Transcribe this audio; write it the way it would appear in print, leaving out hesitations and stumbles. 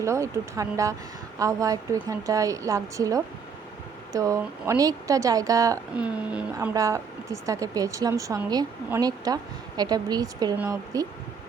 একটু ঠান্ডা আবহাওয়া একটু এখানটায় লাগছিল। তো অনেকটা জায়গা আমরা তিস্তাকে পেয়েছিলাম সঙ্গে, অনেকটা একটা ব্রিজ পেরোনো অবধি।